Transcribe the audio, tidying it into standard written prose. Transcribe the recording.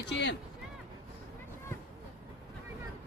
М'ячем.